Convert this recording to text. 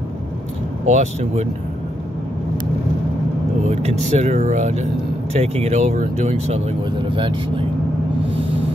Austin would consider taking it over and doing something with it eventually.